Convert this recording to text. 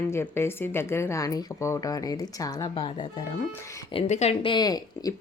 అని చెప్పేసి దగ్గరకు రానికపోవటం అనేది చాలా బాధాకరం. ఎందుకంటే.